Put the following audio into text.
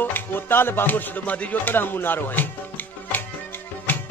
اهو طالب آ مرشد مهدي جو، تڏهن مون نعرو هنيو.